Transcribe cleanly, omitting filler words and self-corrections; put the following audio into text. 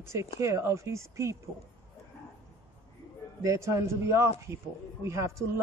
Take care of his people. Their turn to be our people. We have to.